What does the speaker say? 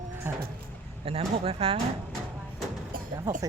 แต่น้ำหกนะคะ น้ำหกใส่